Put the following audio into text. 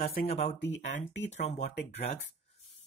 Discussing about the antithrombotic drugs.